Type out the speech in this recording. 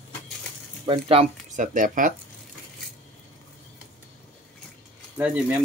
Bên trong sạch đẹp hết. Lên dùm em.